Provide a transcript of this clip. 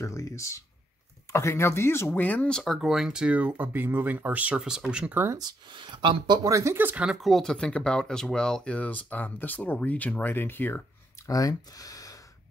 Okay, now these winds are going to be moving our surface ocean currents. But what I think is kind of cool to think about as well is this little region right in here. Right?